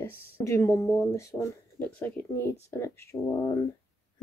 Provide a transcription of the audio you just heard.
Yes, I'm doing one more on this one. Looks like it needs an extra one.